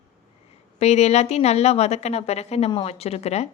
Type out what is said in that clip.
இப்போ இது எல்லாத்தையும் நல்லா வதக்கின பிறகு நம்ம வச்சுருக்கிற